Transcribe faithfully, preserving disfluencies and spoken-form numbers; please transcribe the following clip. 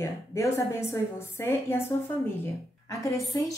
Deus abençoe você e a sua família. Acrescente